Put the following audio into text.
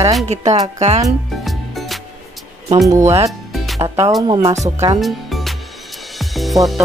Sekarang kita akan membuat atau memasukkan foto.